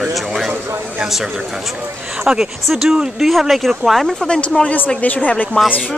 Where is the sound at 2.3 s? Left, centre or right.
Centre.